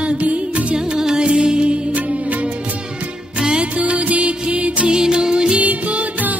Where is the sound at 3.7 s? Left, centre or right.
Right.